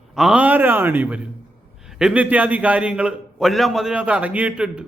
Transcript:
ആരാണിവർ എന്നിത്യാദി കാര്യങ്ങൾ എല്ലാം അതിനകത്ത് അടങ്ങിയിട്ടുണ്ട്.